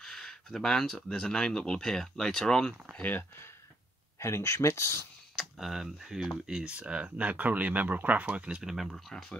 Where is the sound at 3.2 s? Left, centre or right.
Left.